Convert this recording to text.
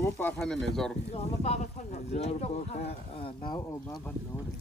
Pa kha ni Major. Major pawh kha nau awm a hman lo.